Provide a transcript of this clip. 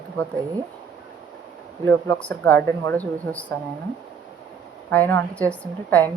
అయిపోతాయి. ఈ లోపల ఒకసారి గార్డెన్ కూడా చూసి వస్తాను నేను. పైన వంట చేస్తుంటే టైం.